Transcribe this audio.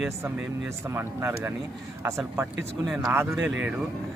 చేస్తాం ఏం చేస్తాం అంటున్నారు కానీ అసలు పట్టించుకునే నాదుడే లేడు.